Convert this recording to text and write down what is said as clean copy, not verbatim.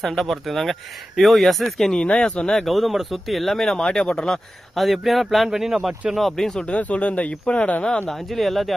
சண்டை போடுறதுக்கு தாங்க. ஐயோ எஸ்எஸ்கே நீ என்ன சொன்ன, கௌதமோட சொத்து எல்லாமே நம்ம ஆட்டியா போட்டுறலாம், அது எப்படியான பிளான் பண்ணி நம்ம அடிச்சிடணும் அப்படின்னு சொல்லிட்டு சொல்லிருந்தேன். இப்போ என்னடானா அந்த அஞ்சலி எல்லாத்தையும்.